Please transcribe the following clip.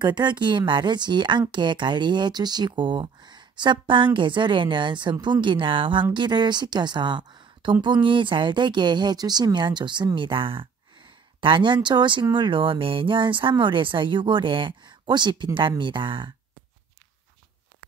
그득이 마르지 않게 관리해 주시고 습한 계절에는 선풍기나 환기를 시켜서 통풍이 잘 되게 해주시면 좋습니다. 다년초 식물로 매년 3월에서 6월에 꽃이 핀답니다.